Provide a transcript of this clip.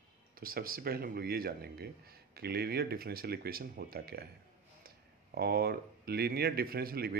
तो सबसे पहले हम लोग ये जानेंगे कि linear differential equation होता क्या है और लीनियर डिफरेंशियल।